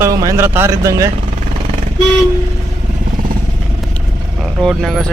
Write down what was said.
ಮಹೇಂದ್ರ ತಾರ್ ಇದ್ದಂಗೆ ರೋಡ್ನಾಗ.